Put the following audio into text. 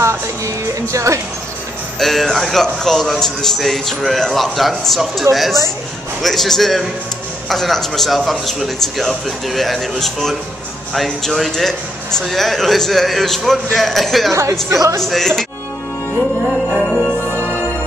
Part that you enjoyed? I got called onto the stage for a lap dance off Denez, which is, as an actor myself, I'm just willing to get up and do it, and it was fun. I enjoyed it. So yeah, it was fun, yeah. I had to get on the stage. Earth.